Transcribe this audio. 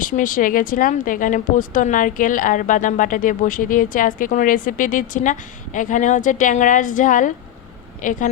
কিশমিশ রেখেছিলাম। তো এখানে পোস্ত, নারকেল আর বাদাম বাটা দিয়ে বসিয়ে দিয়েছি। আজকে কোনো রেসিপি দিচ্ছি না। এখানে হচ্ছে ট্যাংরার ঝাল, এখানে।